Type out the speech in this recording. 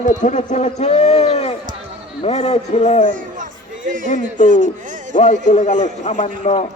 ছুটে চলেছে, মেরেছিলেন কিন্তু বল চলে গেল সামান্য।